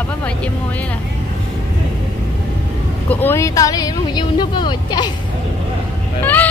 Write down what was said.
Bắt vào chơi môi đây là. Cô ôi tao đi mà yêu nó bắt vào chạy.